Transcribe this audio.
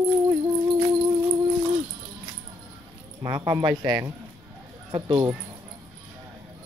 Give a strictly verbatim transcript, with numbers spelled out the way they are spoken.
หมาความไวแสง เข้าตู